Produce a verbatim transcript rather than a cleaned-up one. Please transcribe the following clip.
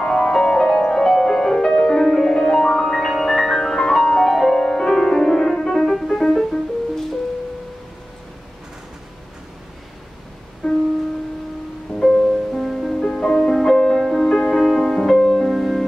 (no speech)